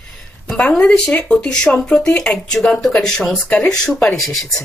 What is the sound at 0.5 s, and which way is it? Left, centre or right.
Speech, centre.